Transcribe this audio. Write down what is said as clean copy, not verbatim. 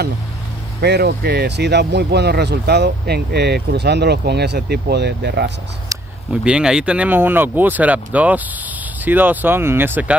Pero que sí da muy buenos resultados cruzándolos con ese tipo de razas. Muy bien, ahí tenemos unos Guzerat, dos, sí, dos son en este caso.